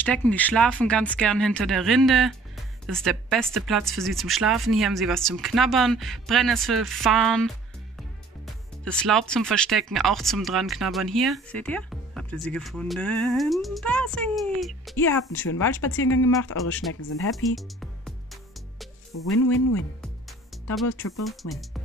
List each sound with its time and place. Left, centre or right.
0.0 s speech: centre
8.8 s speech: centre
16.0 s speech: left
17.3 s music: centre
19.3 s speech: left
20.8 s speech: left
21.2 s speech: centre